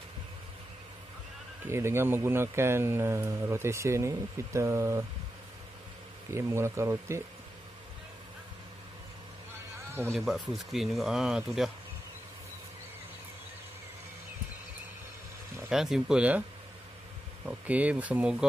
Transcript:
Okey, dengan menggunakan rotation ni, kita okey, menggunakan rotate, kita pun boleh buat full screen juga. Tu dia. Kan simple ya. Okey, semoga.